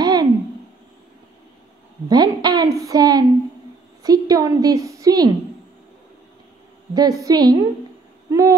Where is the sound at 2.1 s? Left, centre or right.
Centre.